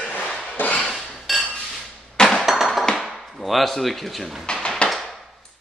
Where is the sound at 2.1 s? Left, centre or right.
Centre.